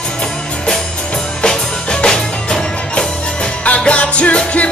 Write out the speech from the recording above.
I got to keep.